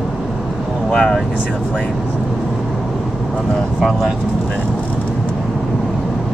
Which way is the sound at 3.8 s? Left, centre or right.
Centre.